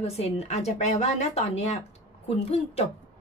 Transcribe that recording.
100%อาจจะแปลว่าณตอนนี้คุณเพิ่งจบ